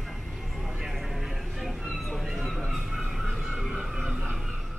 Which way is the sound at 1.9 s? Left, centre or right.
Centre.